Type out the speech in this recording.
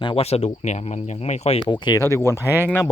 นะวัสดุเนี่ยมันยังไม่ค่อยโอเคเท่าที่ควรแพงนะ